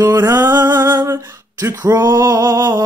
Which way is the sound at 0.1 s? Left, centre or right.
Right.